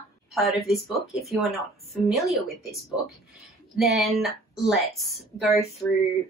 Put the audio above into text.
Heard of this book, if you are not familiar with this book, then let's go through.